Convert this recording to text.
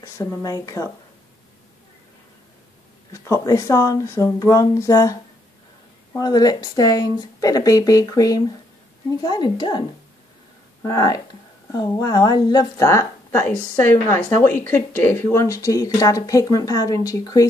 Summer makeup. Just pop this on, some bronzer, one of the lip stains, bit of BB cream, and you're kind of done. Right. Oh wow, I love that. That is so nice. Now what you could do if you wanted to, you could add a pigment powder into your crease.